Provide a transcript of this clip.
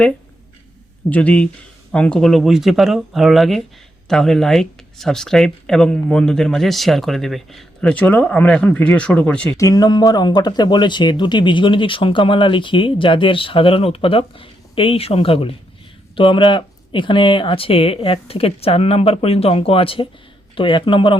যদি অঙ্কগুলো বুঝতে পারো, ভালো লাগে, তাহলে লাইক, সাবস্ক্রাইব এবং বন্ধুদের মাঝে শেয়ার করে দেবে। তাহলে চলো আমরা এখন ভিডিও শুরু করছি। 3 নম্বর অঙ্কটাতে বলেছে দুটি বীজগণিতিক সংখ্যামালা লিখি যাদের সাধারণ উৎপাদক এই সংখ্যাগুলি। তো আমরা এখানে আছে 1 থেকে 4 নম্বর পর্যন্ত অঙ্ক আছে। তো 1 নম্বর।